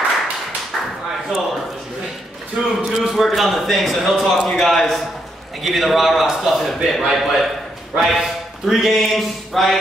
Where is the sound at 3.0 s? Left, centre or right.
Centre.